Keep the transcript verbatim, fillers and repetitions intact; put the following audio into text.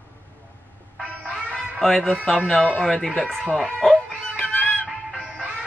Oh, the thumbnail already looks hot. Oh, look at that!